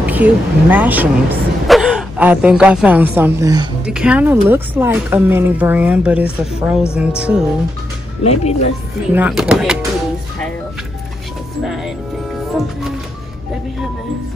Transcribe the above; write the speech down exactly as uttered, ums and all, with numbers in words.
Cute mashings. I think I found something. It kind of looks like a mini brand, but it's a frozen too. Maybe let's see. Not quite. These piles. Let's find because sometimes they be having.